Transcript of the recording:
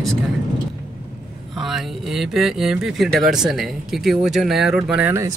इसका। हाँ, यहीं पे फिर डाइवर्सन है, क्योंकि वो जो नया रोड बनाया ना इस।